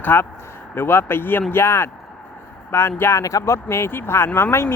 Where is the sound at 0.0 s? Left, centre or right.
Left.